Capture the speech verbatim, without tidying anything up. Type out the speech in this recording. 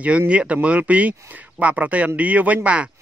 យើងងាកទៅមើលពីបាទប្រទេសឥណ្ឌាវិញបាទ។